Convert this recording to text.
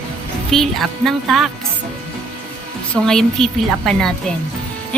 Fill up ng tax. So ngayon, fill upan natin.